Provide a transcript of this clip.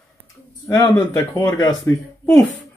Elmentek horgászni, puff!